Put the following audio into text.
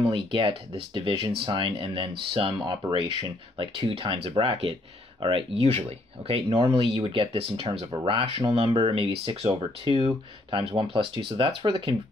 Get this division sign and then some operation like 2 times a bracket, all right, usually, okay? Normally you would get this in terms of a rational number, maybe 6 over 2 times 1 plus 2. So that's where the